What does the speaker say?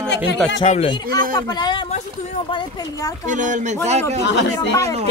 Intachable. Hasta para el almuerzo estuvimos para pelear, Y lo del mensaje que